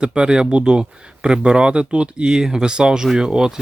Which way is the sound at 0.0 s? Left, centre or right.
Right.